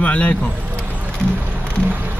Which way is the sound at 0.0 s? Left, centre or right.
Left.